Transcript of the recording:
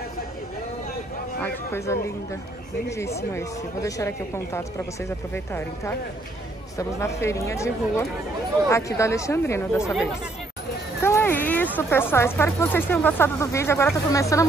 Ai, que coisa linda. Lindíssimo esse. Vou deixar aqui o contato para vocês aproveitarem, tá? Estamos na feirinha de rua aqui da Alexandrina dessa vez. Então é isso, pessoal. Espero que vocês tenham gostado do vídeo. Agora tá começando a